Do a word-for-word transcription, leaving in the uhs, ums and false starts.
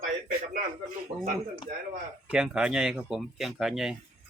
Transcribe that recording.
ไปไปกับน้ำก็ลูกบักสันกันย้ายแล้วว่า แข้งขาใหญ่ครับผมแข้งขาใหญ่